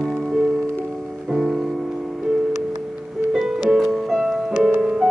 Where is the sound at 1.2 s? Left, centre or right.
Centre.